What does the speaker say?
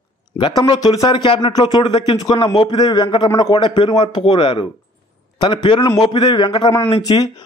గతంలో తొలిసారి కేబినెట్లో చోటు దక్కించుకున్న మోపిదేవి వెంకటరమణ కూడా పేరు మార్పు కోరారు. తన పేరును మోపిదేవి వెంకటరమణ నుంచి